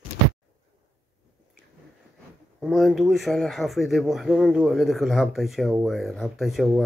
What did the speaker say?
وما ندويش على الحفيظي بوحدو، ندوي على داك الهبطي تا هو. الهبطي تا هو.